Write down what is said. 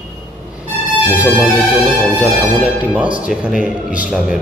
মুসলমানদের জন্য রমজান এমন একটি মাস যেখানে ইসলামের